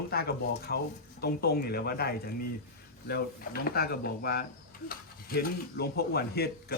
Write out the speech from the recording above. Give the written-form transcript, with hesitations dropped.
วงตาก็บอกเขาตรงๆนี่แหละว่าได้จากนี้ แล้วหลวงตาก็บอกว่า เห็นหลวงพ่ออ้วนเฮ็ดก็